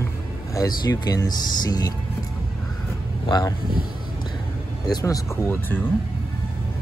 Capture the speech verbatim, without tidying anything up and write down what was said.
As you can see. Wow. This one's cool too.